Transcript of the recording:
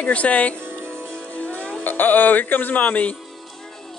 Say. Uh-oh, here comes mommy.